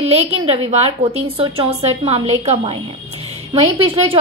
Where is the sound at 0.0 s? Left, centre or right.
Right.